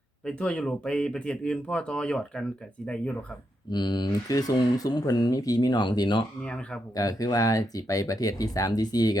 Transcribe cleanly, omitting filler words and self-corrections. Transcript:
ไปทัวร์ยุโรปไปประเทศอื่นพอต่อยอดกันก็สิได้อยู่ดอกครับ อืมคือซุมเพิ่นมีพี่มีน้องสิเนาะ แม่นครับผม ก็คือว่าสิไปประเทศที่สามที่สี่